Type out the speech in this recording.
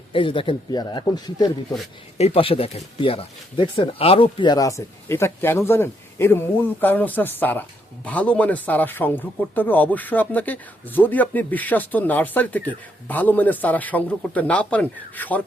এই যে দেখেন পেয়ারা, এখন শীতের ভিতরে এই পাশে দেখেন পেয়ারা, দেখছেন আরো পেয়ারা আছে। এটা কেন জানেন? এর মূল কারণ হচ্ছে চারা। ভালো মানের চারা সংগ্রহ করতে হবে অবশ্যই আপনাকে। যদি আপনি বিশ্বস্ত নার্সারি থেকে ভালো মানের চারা সংগ্রহ করতে না পারেন, সরকার।